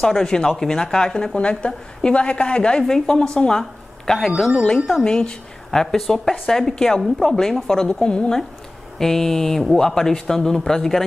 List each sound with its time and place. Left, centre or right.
0.0 s a woman's voice: centre